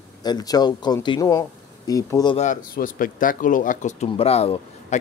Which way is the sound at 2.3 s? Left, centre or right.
Left.